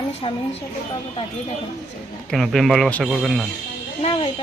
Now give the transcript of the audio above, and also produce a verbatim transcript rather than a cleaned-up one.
আমি স্বামী হিসেবে পাবো তাকেই দেখাতে চাই। কেন, প্রেম ভালোবাসা করবেন না? না ভাই।